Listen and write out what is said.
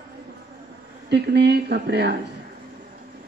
टिकने का प्रयास।